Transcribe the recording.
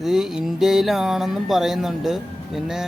ഇത് ഇന്ത്യയിലാണെന്നും പറയുന്നുണ്ട്. പിന്നെ.